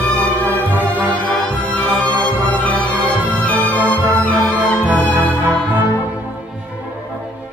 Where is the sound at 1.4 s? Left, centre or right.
Centre.